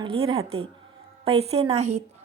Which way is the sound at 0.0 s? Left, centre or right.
Right.